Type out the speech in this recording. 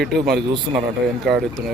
ఇటు మరి చూస్తున్నారట వెనక ఆడుతున్నారు.